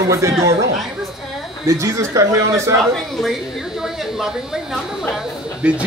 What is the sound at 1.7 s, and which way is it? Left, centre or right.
A man's voice, right.